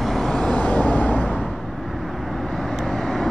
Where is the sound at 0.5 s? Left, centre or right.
Left.